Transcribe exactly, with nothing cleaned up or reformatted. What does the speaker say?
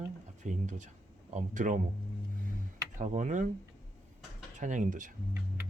앞에 인도자, 어, 드러머. 음. 사 번은 찬양 인도자. 음.